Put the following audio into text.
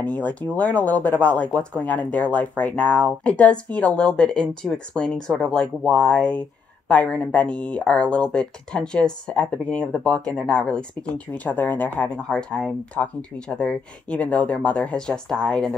Like, you learn a little bit about like what's going on in their life right now. It does feed a little bit into explaining sort of like why Byron and Benny are a little bit contentious at the beginning of the book, and they're not really speaking to each other, and they're having a hard time talking to each other, even though their mother has just died and